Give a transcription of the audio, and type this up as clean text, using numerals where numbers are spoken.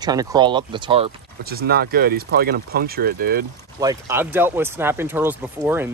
Trying to crawl up the tarp, which is not good. He's probably gonna puncture it, dude. Like, I've dealt with snapping turtles before and